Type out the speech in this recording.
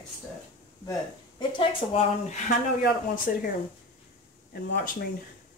Stuff. But it takes a while, and I know y'all don't want to sit here and watch me.